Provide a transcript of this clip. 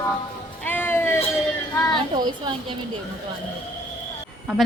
ഞാൻ ടോയ്സ് വാങ്ങിക്കാൻ വേണ്ടി അങ്ങോട്ട് വന്നത്. അപ്പം.